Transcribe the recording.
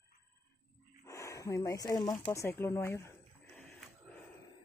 May mais ay ma pa cyclone wire.